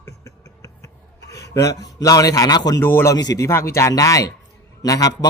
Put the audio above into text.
นะเราในฐานะคนดูเรามีสิทธิวิพากษ์วิจารณ์ได้ นะครับ